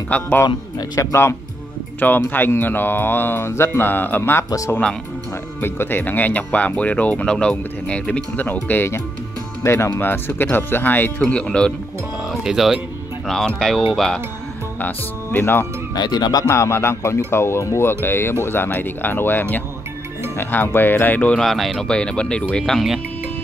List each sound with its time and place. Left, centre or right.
0.1 s speech: left
1.0 s speech: left
2.0 s speech: left
4.5 s speech: left
5.6 s speech: left; by 11.7 s centre
12.3 s speech: centre
13.3 s speech: centre
14.8 s speech: left
15.9 s speech: left
16.4 s speech: left
21.4 s speech: centre